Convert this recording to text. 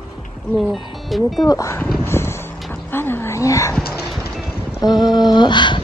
Nih, ini tuh apa namanya?